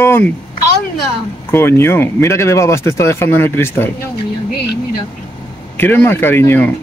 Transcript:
¡Anda! Coño, mira qué de babas te está dejando en el cristal. No, aquí, mira. ¿Quieres más, cariño?